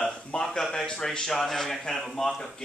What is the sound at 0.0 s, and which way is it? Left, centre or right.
Speech, centre.